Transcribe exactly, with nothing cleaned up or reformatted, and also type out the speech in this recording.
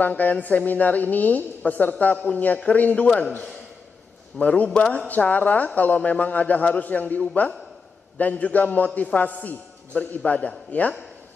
Rangkaian seminar ini, peserta punya kerinduan merubah cara kalau memang ada harus yang diubah, dan juga motivasi beribadah, ya.